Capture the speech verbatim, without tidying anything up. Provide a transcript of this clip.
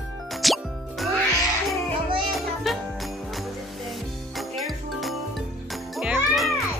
Careful. Careful.